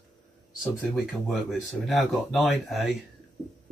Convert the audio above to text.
Something we can work with. So we've now got 9a.